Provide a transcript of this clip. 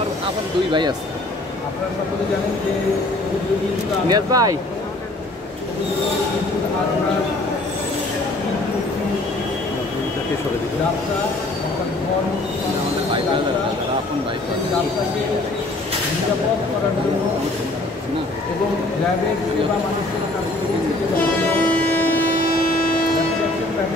আপন দুই ভাই আছে। আপনারা সকলে জানেন যে নিয়াজ ভাই যাত্রা আমাদের ভাই ব্রাদার, যারা আপন ভাই যাত্রাকে নিরাপদ করার জন্য এবং র্যাবের সেবা মানুষের কাছে পৌঁছে দেওয়ার জন্য।